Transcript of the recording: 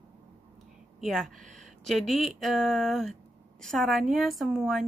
Ya, jadi sarannya semuanya.